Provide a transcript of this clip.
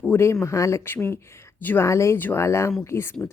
పూరే Mahalakshmi జ్వాలే Jwalamukhi స్మృత.